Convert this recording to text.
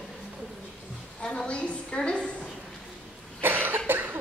Annalise Gertis.